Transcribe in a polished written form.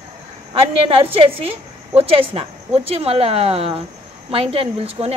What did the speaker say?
అని నేను అరిచేసి వచ్చేసిన. వచ్చి మళ్ళా మా ఇంటి పిలుచుకొని.